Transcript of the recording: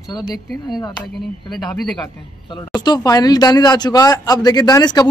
चलो देखते हैं दानिश आता है कि नहीं, पहले ढाबरी दिखाते हैं। चलो दोस्तों फाइनली दानिश आ चुका है। अब देखिए दानिश।